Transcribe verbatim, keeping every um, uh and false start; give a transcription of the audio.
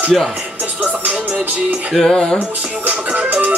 Yeah. Yeah.